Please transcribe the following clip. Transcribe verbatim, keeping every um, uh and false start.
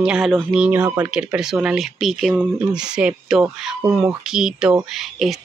A los niños, a cualquier persona les piquen un insecto, un mosquito.